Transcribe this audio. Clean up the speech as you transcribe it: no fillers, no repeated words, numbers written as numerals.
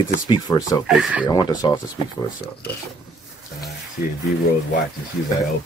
It to speak for itself, basically. I want the sauce to speak for itself. That's all. See if B-Roll's watching, she's like, oh,